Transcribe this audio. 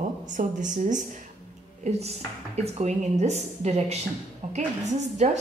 So this is, it's going in this direction. Okay, this is just